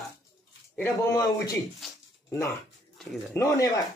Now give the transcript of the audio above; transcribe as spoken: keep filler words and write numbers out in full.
এটা বোমা উচিত না। ঠিক আছে। No never.